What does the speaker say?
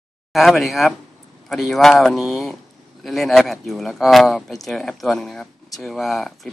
ครับสวัสดีครับ พอดีว่าวันนี้เล่น iPad อยู่แล้วก็ไปเจอแอปตัวหนึ่งนะครับ ชื่อว่า Flip.